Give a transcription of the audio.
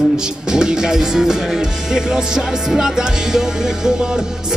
Unikaj złudzeń, niech los czar splata i dobry humor.